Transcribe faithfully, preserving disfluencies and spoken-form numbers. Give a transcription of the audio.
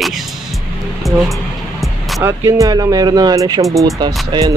No? At yun nga lang, meron na nga lang siyang butas. Ayan.